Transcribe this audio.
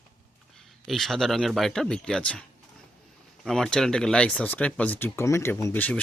এই সাদা রঙের বাড়িটা বিক্রি আছে। আমার চ্যানেলটাকে like, subscribe, positive comment এবং বেশি বেশি।